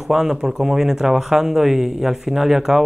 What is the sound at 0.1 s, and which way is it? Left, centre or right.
Speech, centre.